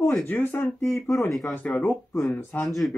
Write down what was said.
方で 13T Pro に関しては6分30秒。